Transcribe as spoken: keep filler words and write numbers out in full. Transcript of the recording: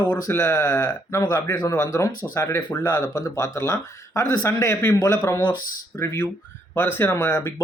ஒரு சில நமக்கு அப்டேட்ஸ் வந்து வந்துடும். ஸோ சாட்டர்டே ஃபுல்லாக அதை வந்து பார்த்துடலாம். அடுத்து சண்டே எப்பயும் போல் ப்ரொமோஸ் ரிவ்யூ வரிசையாக நம்ம பிக்.